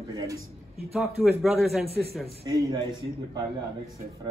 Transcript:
L'impérialisme. He talked to his brothers and sisters. Et il a essayé de parler avec ses frères.